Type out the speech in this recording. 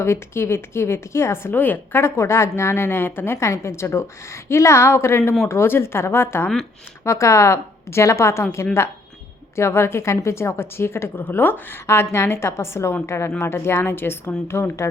వెతికి వెతికి వెతికి అసలు ఎక్కడ కూడా ఆ జ్ఞాని అనే అతనే కనిపించడు. ఇలా ఒక 2-3 రోజుల తర్వాత ఒక జలపాతం కింద ఎవరికి కనిపించిన ఒక చీకటి గృహలో ఆ జ్ఞాని తపస్సులో ఉంటాడనమాట. ధ్యానం చేసుకుంటూ ఉంటాడు.